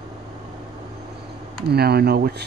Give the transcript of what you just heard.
Now I know which